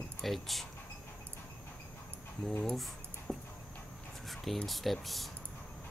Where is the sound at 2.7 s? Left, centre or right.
Centre.